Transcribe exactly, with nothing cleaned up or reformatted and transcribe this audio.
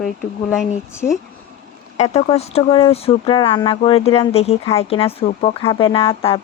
একটু গুলাই নিচ্ছি। এত কষ্ট করে ওই স্যুপটা রান্না করে দিলাম, দেখি খায় কিনা, স্যুপও খাবে না। তারপর।